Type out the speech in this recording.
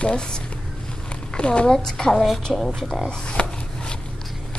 This. Now let's color change this.